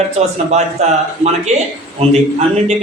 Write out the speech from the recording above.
నెరవేర్చవలసిన బాధ్యత మనకి ఉంది. అన్నింటి.